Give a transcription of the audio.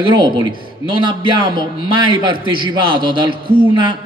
Agropoli. Non abbiamo mai partecipato ad alcuna